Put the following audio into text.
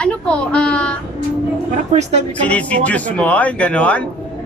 Ano po, Parang first time ikaw Sinisidyus mo, yung ganon?